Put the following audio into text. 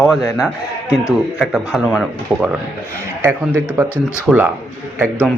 পাওয়া যায় না, কিন্তু একটা ভালো মানের উপকরণ। এখন দেখতে পাচ্ছেন ছোলা, একদম।